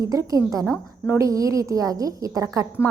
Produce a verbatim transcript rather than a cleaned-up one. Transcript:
ಇದಕ್ಕಿಂತನೂ ನೋಡಿ ಈ ರೀತಿಯಾಗಿ ಈ ಥರ ಕಟ್.